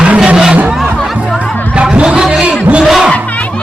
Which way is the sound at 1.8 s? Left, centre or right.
Centre.